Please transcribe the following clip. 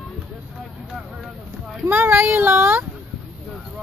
Come on, Rayula.